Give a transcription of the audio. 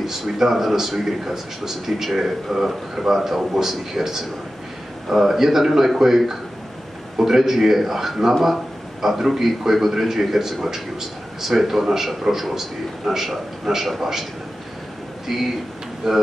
Su i dan danas u igri što se tiče Hrvata u Bosni i Hercegovini. Jedan je onaj kojeg određuje Ahdnama, a drugi kojeg određuje Hercegovački ustanak. Sve je to naša prošlost i naša baština. Ti